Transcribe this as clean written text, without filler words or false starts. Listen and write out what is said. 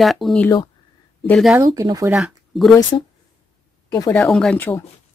Un hilo delgado, que no fuera grueso, que fuera un gancho.